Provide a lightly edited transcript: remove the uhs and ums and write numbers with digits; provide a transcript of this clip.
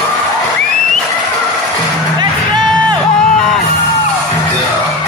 Let's go!